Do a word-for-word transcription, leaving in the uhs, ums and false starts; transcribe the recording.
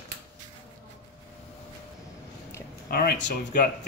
Okay. All right, so we've got